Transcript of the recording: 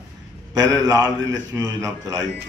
पहले लाडली लक्ष्मी योजना चलाई।